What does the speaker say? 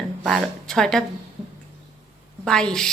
6টা 22।